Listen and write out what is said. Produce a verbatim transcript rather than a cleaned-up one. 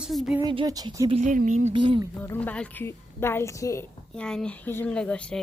Bir video çekebilir miyim bilmiyorum. Belki belki yani yüzümle göstereyim.